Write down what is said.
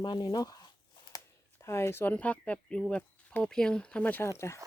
มาณนี้เนาะค่ะ ถ่ายสวนผักแบบอยู่แบบพอเพียงธรรมชาติจ้ะ